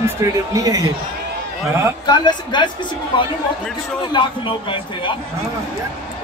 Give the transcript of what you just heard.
Stadium नहीं है ये। हाँ? कल ऐसे गाइस किसी को मालूम हो तो कितने लाख लोग आए थे यार। हाँ।